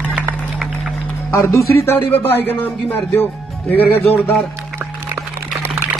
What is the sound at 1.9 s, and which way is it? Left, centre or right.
Speech, left.